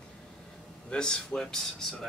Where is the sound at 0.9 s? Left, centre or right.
Centre.